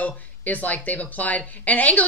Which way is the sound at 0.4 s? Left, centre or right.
Left.